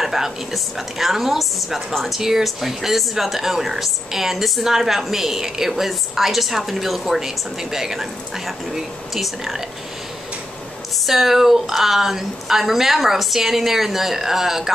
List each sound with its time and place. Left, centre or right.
0.0 s a woman's voice: centre
11.1 s a woman's voice: centre